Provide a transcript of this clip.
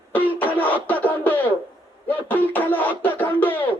পিলখানা হত্যাকাণ্ড, এই পিলখানা হত্যাকাণ্ড।